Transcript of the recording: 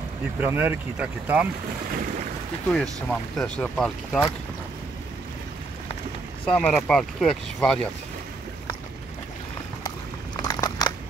I pranerki takie tam. I tu jeszcze mam też rapalki, tak? Same rapalki, tu jakiś wariat.